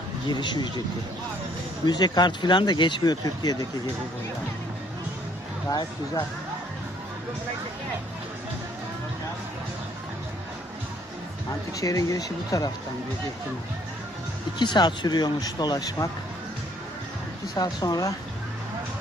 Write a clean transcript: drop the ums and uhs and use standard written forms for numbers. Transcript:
Giriş ücreti. Müze kart falan da geçmiyor Türkiye'deki gibi burada. Gayet güzel. Antik şehrin girişi bu taraftan büyük ihtimal. 2 saat sürüyormuş dolaşmak. 2 saat sonra.